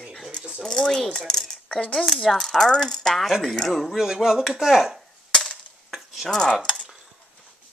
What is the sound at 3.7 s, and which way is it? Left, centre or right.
Speech, centre.